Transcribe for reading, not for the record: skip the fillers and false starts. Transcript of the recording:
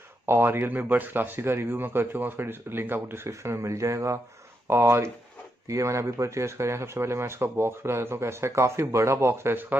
और Realme buds classic का review मैं कर चुका हूँ, उसका लिंक आपको डिस्क्रिप्शन में मिल जाएगा। और ये मैंने अभी परचेज़ करे हैं। सबसे पहले मैं इसका बॉक्स बता देता हूँ कैसा है। काफ़ी बड़ा बॉक्स है इसका।